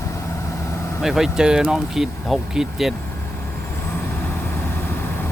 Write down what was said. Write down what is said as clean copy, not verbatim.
ไม่ค่อยเจอน้อง-6-7